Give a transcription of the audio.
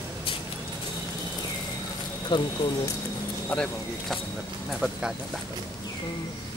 ខឹងកូនវា អត់ទេបងវាចាប់រត់ណារត់កាចដាក់ទៅ។